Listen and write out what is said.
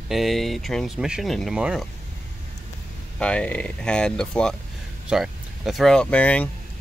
A transmission in tomorrow. I had the throwout bearing.